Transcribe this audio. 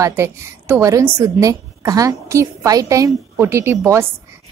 बात है। तो वरुण सूद ने कहा कि 5 time OTT boss.